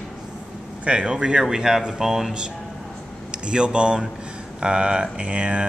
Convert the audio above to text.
Okay, over here we have the bones, heel bone, and